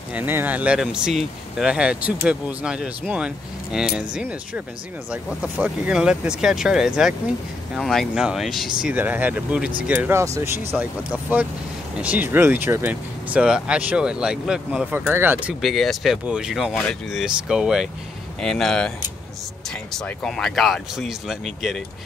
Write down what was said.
And then I let him see that I had two pit bulls, not just one. And Xena's tripping. Xena's like, what the fuck? You're gonna let this cat try to attack me? And I'm like, no. And she see that I had to boot it to get it off. So she's like, what the fuck? And she's really tripping. So I show it like, look, motherfucker, I got two big ass pit bulls. You don't want to do this. Go away. And Tank's like, oh my God, please let me get it.